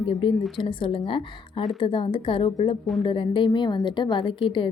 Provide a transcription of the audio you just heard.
எப்படி இருந்துச்சுன்னு சொல்லுங்கள். அடுத்ததாக வந்து கருவேப்பிலை பூண்டு ரெண்டையுமே வந்துட்டு வதக்கிட்டு.